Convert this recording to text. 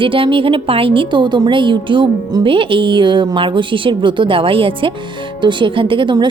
যেটা আমি এখানে পাইনি। তো তোমরা ইউটিউবে এই মার্গশীর্ষের ব্রত দেওয়াই আছে, তো সেখান থেকে তোমরা